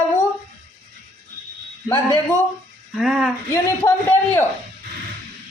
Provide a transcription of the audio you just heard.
આવું માર ભેગું? હા. યુનિફોર્મ પહેર્યો.